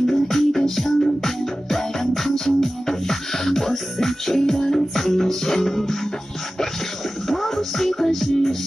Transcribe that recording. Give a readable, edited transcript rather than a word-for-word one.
的一个香烟来让我纪念我死去的从前。我不喜欢是。